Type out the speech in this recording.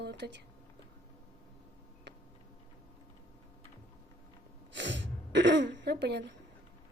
Лутать. Ну, понятно.